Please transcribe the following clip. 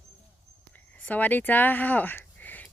สวัสดีเจ้า